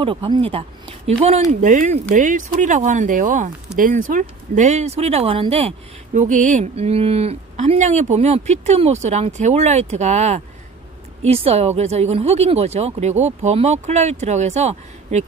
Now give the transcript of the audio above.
해보려고 합니다. 이거는 넬솔이라고 하는데요. 넬솔이라고 하는데 여기 함량에 보면 피트모스랑 제올라이트가 있어요. 그래서 이건 흙인 거죠. 그리고 버머클라이트라고 해서 이렇게.